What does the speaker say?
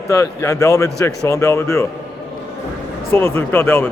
Da yani devam edecek. Şu an devam ediyor. Son hazırlıklar devam ediyor.